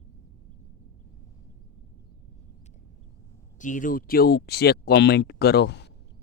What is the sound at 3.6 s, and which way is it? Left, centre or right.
Speech, left.